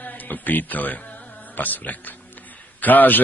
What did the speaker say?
Upitao je, pa su rekli: Kaže.